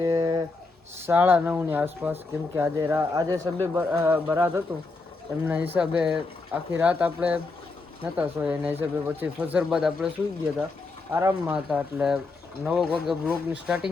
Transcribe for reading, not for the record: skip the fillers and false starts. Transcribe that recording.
9:30ની આસપાસ, કેમ કે આજે શબે બરાત હતું, એમના હિસાબે આખી રાત આપણે નહોતા સોયા. એના હિસાબે પછી ફજર બાદ આપણે સૂઈ ગયા હતા, આરામમાં હતા. એટલે 9 વાગે બ્લોગની સ્ટાર્ટિંગ.